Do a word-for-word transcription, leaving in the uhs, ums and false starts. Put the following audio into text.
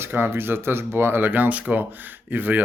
Widzę, też była elegancko i wyjaśniona.